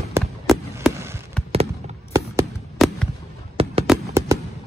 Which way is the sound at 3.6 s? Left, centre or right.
Right.